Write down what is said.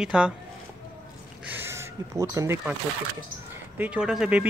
था। ये बहुत गंदे कांटे होते हैं इसके। तो ये छोटा सा बेबी।